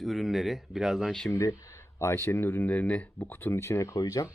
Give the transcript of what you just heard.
Ürünleri. Birazdan şimdi Ayşe'nin ürünlerini bu kutunun içine koyacağım.